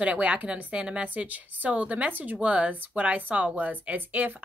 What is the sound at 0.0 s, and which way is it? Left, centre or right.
A woman's voice, right.